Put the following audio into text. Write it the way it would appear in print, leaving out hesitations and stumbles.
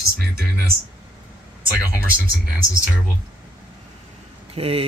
Just me doing this. It's like a Homer Simpson dance. It was terrible. Okay.